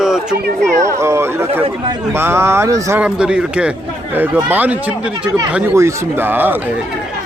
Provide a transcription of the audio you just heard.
중국으로 이렇게 많은 사람들이 이렇게 그 많은 짐들이 지금 다니고 있습니다. 예.